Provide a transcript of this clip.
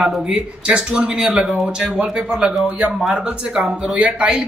डालोगे, चाहे stone veneer लगाओ, चाहे वॉलपेपर लगाओ, या मार्बल से काम करो, या टाइल।